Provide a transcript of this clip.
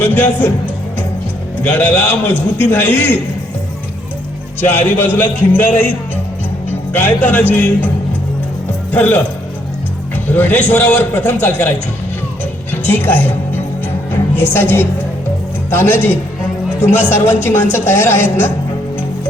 बंदी असेल. गडाला मजबूती नाही, चारी बाजूला खिंडा राहीत. काय तानाजी? ठरलं, रोहिडेश्वरावर प्रथम चाल करायची. ठीक आहे. येसाजी, तानाजी, तुम्हा सर्वांची माणसं तयार आहेत ना?